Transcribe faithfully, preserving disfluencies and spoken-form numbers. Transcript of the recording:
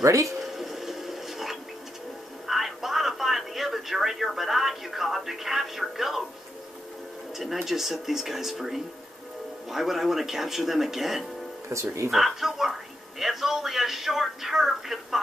Ready? I modified the imager in your binocucom to capture ghosts. Didn't I just set these guys free? Why would I want to capture them again? Because you're evil. Not to worry. It's only a short-term confinement.